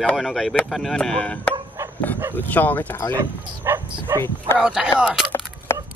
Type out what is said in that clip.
Béo rồi nó gầy bết phát nữa là tôi cho cái chảo lên. Bắt đầu cháy rồi.